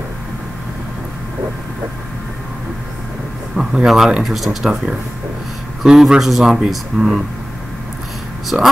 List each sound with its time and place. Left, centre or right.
3.5 s speech: centre
8.5 s speech: centre